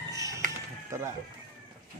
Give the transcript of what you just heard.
Tara.